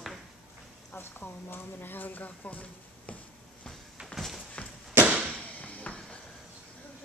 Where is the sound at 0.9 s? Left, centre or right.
Left.